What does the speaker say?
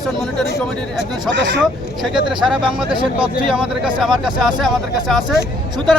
Monitoring কমিটির একজন সদস্য, সেক্ষেত্রে সারা বাংলাদেশের তথ্যই আমাদের কাছে, আমার কাছে আছে, আমাদের কাছে আছে। সুতরাং।